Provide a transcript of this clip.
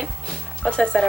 I'll test that out.